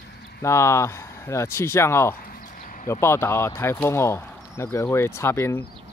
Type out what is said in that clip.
那气象哦有报道啊，台风哦，那个会擦边。